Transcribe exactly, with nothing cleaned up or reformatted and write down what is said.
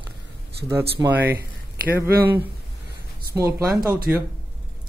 So that's my cabin. Small plant out here.